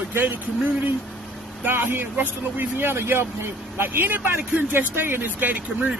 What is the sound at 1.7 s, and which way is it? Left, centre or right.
Speech, right.